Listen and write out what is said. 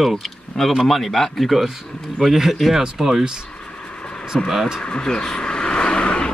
I got my money back. You got a, well, yeah, I suppose. It's not bad. What's this?